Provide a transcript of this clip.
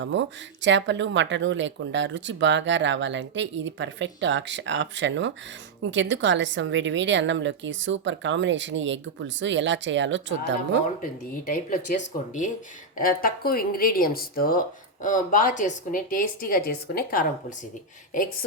చేపలు మటను లేకుండా రుచి బాగా రావాలంటే ఇది పర్ఫెక్ట్ ఆప్షను. ఇంకెందుకు ఆలస్యం, వేడి వేడి అన్నంలోకి super combination egg పులుసు ఎలా చేయాలో చూద్దాము. బాగుంటుంది. ఈ టైప్లో చేసుకోండి. తక్కువ ఇంగ్రీడియంట్స్తో బాగా చేసుకునే, టేస్టీగా చేసుకునే కారం పులుసు ఇది. ఎగ్స్.